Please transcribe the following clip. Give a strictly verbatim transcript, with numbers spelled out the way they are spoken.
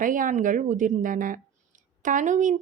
கரையான்கள் உதிர்ந்தன. தனுவின்.